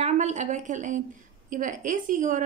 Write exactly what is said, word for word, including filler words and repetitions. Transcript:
يعمل أباك الآن؟ يبقى is يجي ورا.